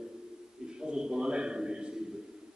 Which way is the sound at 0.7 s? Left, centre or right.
Right.